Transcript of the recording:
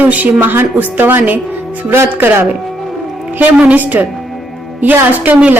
दिवशी महान उत्सवाने व्रत करावे. हे मुनिष्ठ, या अष्टमीला.